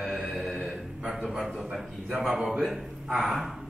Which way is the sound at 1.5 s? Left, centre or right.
Centre.